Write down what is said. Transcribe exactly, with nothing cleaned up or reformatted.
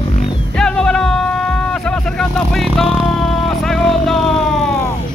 Y el número se va acercando Fito, segundo.